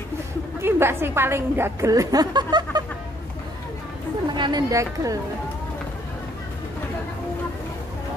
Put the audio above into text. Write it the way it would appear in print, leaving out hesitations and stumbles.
Iki mbak sing paling ndagel. Senengane ndagel.